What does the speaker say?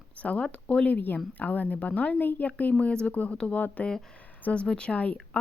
Салат олів'є, але не банальний, який ми звикли готувати зазвичай,